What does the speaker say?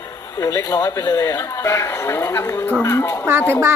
อูเล็กน้อยไปเลยอ่ะ ของป้าที่บ้าน